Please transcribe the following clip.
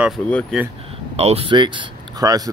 For looking. 06 Chrysler.